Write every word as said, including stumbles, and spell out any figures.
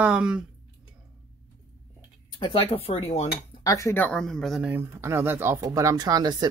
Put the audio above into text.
Um, it's like a fruity one. I actually don't remember the name. I know that's awful, but I'm trying to sit.